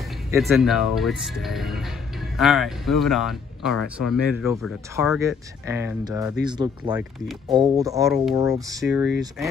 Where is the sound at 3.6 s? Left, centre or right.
Left.